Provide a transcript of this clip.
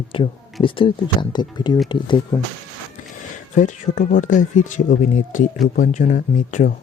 বিস্তারিত জানতে ভিডিওটি দেখুন। ফের ছোট পর্দায় ফিরছে অভিনেত্রী রূপাঞ্জনা মিত্র।